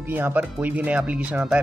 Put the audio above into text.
यहाँ पर कोई भी नया एप्लीकेशन आता है।